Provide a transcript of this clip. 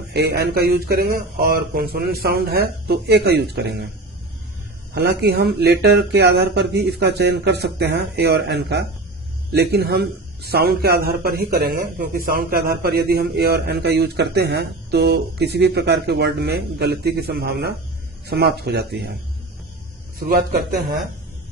A N का use करेंगे और कॉन्सोनेंट साउंड है तो ए का यूज करेंगे। हालांकि हम लेटर के आधार पर भी इसका चयन कर सकते हैं ए और एन का, लेकिन हम साउंड के आधार पर ही करेंगे, क्योंकि साउंड के आधार पर यदि हम ए और एन का यूज करते हैं तो किसी भी प्रकार के वर्ड में गलती की संभावना समाप्त हो जाती है। शुरुआत करते हैं।